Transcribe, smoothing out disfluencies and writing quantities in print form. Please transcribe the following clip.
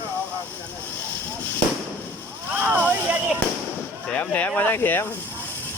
แถม แถม มายังแถม